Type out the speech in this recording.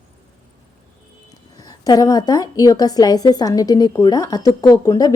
తర్వాత ఈ యొక్క స్లైసెస్ అన్నిటినీ కూడా అతుక్కోకుండా.